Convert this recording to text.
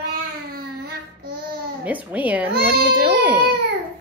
Miss Wynn, what are you doing?